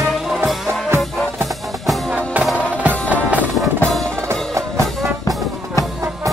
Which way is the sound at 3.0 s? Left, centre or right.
Centre.